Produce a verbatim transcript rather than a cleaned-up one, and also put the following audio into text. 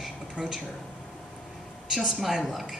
Approach her. Just my luck.